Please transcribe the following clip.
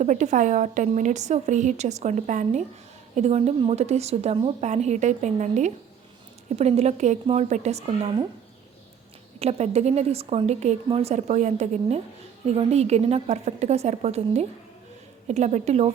పెట్టి 5 or 10 minutes free heat చేసుకోండి ప్యాన్ని. ఇదిగోండి, మూత తీసి చూద్దాము. ప్యాన్ హీట్ అయిపోయిందండి. ఇప్పుడు ఇందులో కేక్ మౌల్డ్ పెట్టేసుకుందాము. ఇట్లా పెద్ద గిన్నె తీసుకోండి, కేక్ మౌల్డ్ సరిపోయేంత గిన్నె. ఇదిగోండి, ఈ గిన్నె నాకు పర్ఫెక్ట్గా సరిపోతుంది. ఇట్లా పెట్టి లో